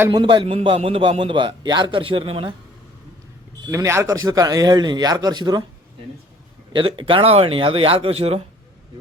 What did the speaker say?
ಅಲ್ಲಿ ಮುಂದೆ ಬಾ, ಇಲ್ಲಿ ಮುಂದೆ ಬಾ, ಮುಂದೆ ಬಾ, ಮುಂದೆ ಬಾ. ಯಾರು ಕರ್ಸಿದ್ರು ನಿಮ್ಮನ್ನ? ನಿಮ್ಮನ್ನ ಯಾರು ಕರ್ಸಿದ್ರು? ಹೇಳಿ, ಯಾರು ಕರ್ಸಿದ್ರು? ಎದು ಕನ್ನಡ ಹೇಳಿ, ಅದು ಯಾರು ಕರ್ಸಿದ್ರು?